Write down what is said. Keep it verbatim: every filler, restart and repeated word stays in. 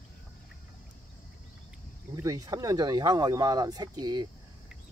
우리도 이 삼 년 전에 향어 요만한 새끼.